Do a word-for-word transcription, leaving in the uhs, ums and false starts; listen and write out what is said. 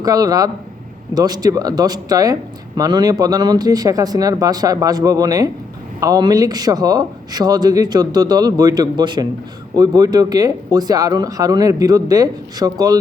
গতকাল রাত দশটি দশটায় মাননীয় প্রধানমন্ত্রী শেখ হাসিনার বাসায় বাসভবনে আওয়ামী লীগ সহ সহযোগী চোদ্দ দল বৈঠক বসেন। ওই বৈঠকে ওসি আরুন হারুনের বিরুদ্ধে সকল।